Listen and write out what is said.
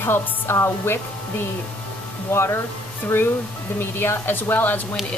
Helps wick the water through the media, as well as when